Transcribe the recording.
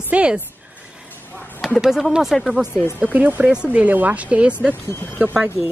Vocês. Depois eu vou mostrar ele pra vocês. Eu queria o preço dele, eu acho que é esse daqui que eu paguei.